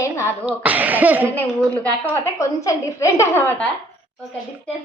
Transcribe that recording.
ఏం కాదు, ఒక దగ్గరనే ఊర్లు, కాకపోతే కొంచెం డిఫరెంట్ అనమాట. ఒక డిస్టెన్స్.